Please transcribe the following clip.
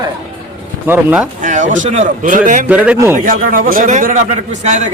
নরম না? হ্যাঁ, অবশ্যই নরম। ধরে দেখবো। খেয়াল করেন, অবশ্যই ভিতরে আপনার একটু খায় দেখেন।